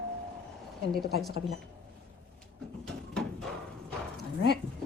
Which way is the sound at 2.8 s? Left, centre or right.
Centre.